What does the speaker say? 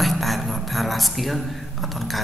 តែថា large scale អត់ទាន់កើត។